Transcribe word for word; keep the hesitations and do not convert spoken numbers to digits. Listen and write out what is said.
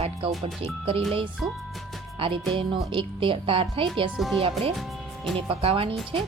વાટકા ઉપર ચેક કરી લઈશું. આ રીતે એનો એક તાર થાય ત્યાં સુધી આપણે એને પકાવવાની છે.